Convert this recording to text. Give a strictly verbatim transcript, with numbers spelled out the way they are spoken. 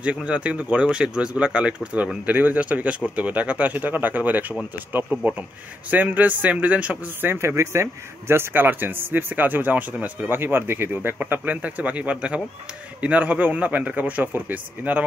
যে কোনো জায়গা থেকে কিন্তু ঘরে বসে এই ড্রেসগুলো কালেক্ট করতে পারবেন। ডেলিভারি চার্জটা বিকাশ করতে হবে। ঢাকাতে আশি টাকা, ঢাকার বাইরে একশো পঞ্চাশ। Top to bottom same dress, same design, সব কিছু same, fabric same, just colour change. স্লিভসে কাজ হবে জামার সাথে ম্যাচ করে। বাকি পার্ট দেখিয়ে দেবো। ব্যাক পার্টটা প্লেন থাকছে, বাকি পার্ট দেখাবো। ইনার হবে ওন্না, প্যান্টের কাপড় সহ four piece inner.